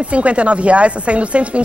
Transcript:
R$ 159, está saindo R$